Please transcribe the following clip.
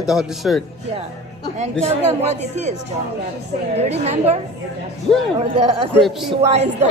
The dessert. Yeah. And tell them what it is, John. Do you remember? Yeah. Or the Crepes. Three wines that